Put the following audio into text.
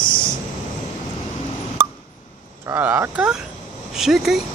Caraca, chique, hein?